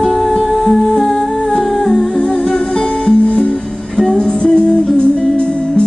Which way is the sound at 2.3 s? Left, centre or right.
Left.